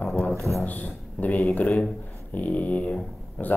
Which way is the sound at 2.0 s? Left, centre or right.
Left.